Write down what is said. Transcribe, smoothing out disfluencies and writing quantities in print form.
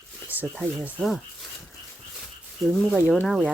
비슷하게 해서 열무가 연하고.